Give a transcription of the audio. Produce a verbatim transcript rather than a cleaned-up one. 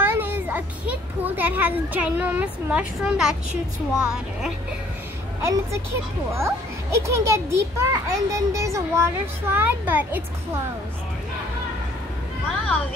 One is a kid pool that has a ginormous mushroom that shoots water. And it's a kid pool. It can get deeper, and then there's a water slide, but it's closed. Wow.